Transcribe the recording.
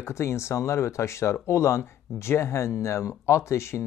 Yakıtı insanlar ve taşlar olan cehennem ateşinden.